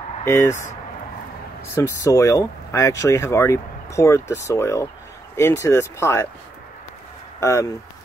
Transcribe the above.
Is some soil. I actually have already poured the soil into this pot.